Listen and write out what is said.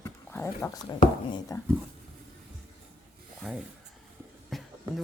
과일 박스가 있답니다. 과일.